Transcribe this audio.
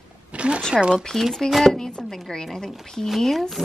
I'm not sure, will peas be good? I need something green. I think peas.